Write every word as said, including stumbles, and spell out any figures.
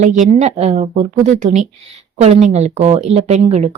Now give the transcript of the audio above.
என்ன ஒரு புது துணி குழந்தைங்களுக்கோ இல்லை பெண்களுக்கோ.